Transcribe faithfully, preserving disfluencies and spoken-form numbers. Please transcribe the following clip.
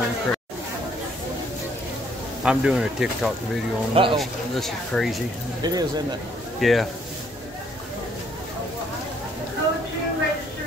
I'm doing a TikTok video on this. Uh-oh. This is crazy. It is, isn't it? Yeah.